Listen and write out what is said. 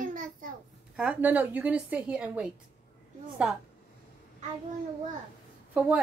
Myself. Huh? No, you're going to sit here and wait. No. Stop. I don't want to work. For what?